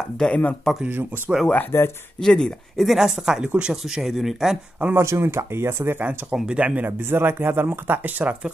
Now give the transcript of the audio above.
دائما pack نجوم أسبوع وأحداث جديدة. إذن أصدقائي، لكل شخص يشاهدني الآن المرجو منك يا صديقي أن تقوم بدعمنا بزر like لهذا المقطع، اشتراك في.